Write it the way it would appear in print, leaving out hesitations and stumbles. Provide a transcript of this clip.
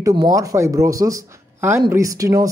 To more fibrosis and restenosis.